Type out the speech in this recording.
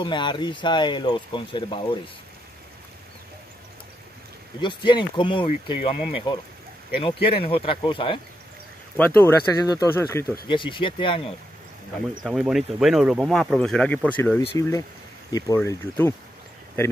Me da risa de los conservadores. Ellos tienen como que vivamos mejor. Que no quieren es otra cosa, ¿eh? ¿Cuánto duraste haciendo todos esos escritos? 17 años. Está muy bonito. Bueno, lo vamos a promocionar aquí por Siloé Visible y por el YouTube.